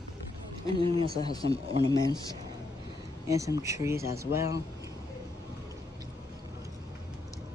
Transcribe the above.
And then we also have some ornaments and some trees as well.